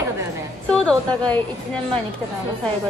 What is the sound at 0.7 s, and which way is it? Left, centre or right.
Speech, centre.